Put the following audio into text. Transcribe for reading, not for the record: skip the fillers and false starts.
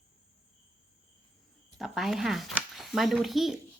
ต่อไปค่ะ มาดูที่